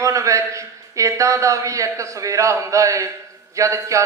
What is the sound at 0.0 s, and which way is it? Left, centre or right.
A man's voice, right.